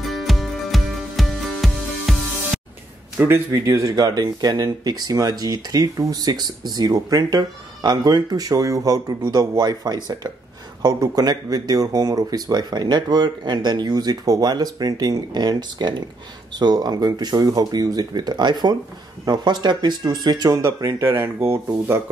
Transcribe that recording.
Today's video is regarding Canon Pixma G3260 printer. I'm going to show you how to do the Wi-Fi setup, how to connect with your home or office Wi-Fi network and then use it for wireless printing and scanning. So I'm going to show you how to use it with the iPhone. Now first step is to switch on the printer and go to the